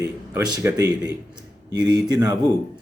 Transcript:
ಅವಶ್ಯಕತೆ ಇದೆ. ಈ ರೀತಿ ನಾವು.